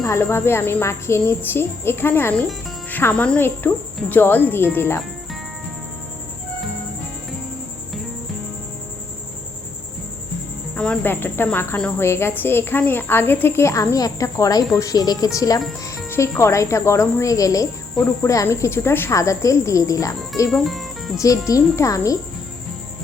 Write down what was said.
ভালোভাবে আমি মাখিয়ে নিচ্ছি। এখানে আমি সামান্য একটু জল দিয়ে দিলাম। আমার ব্যাটারটা মাখানো হয়ে গেছে। এখানে আগে থেকে আমি একটা কড়াই বসিয়ে রেখেছিলাম। সেই কড়াইটা গরম হয়ে গেলে ওর উপরে আমি কিছুটা সাদা তেল দিয়ে দিলাম এবং যে ডিমটা আমি